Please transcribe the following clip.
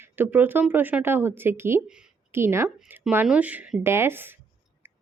তো প্রথম প্রশ্নটা হচ্ছে কি না মানুষ ড্যাশ।